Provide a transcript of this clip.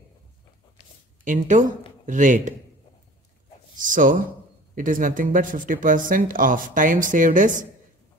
into rate. So it is nothing but 50% of time saved is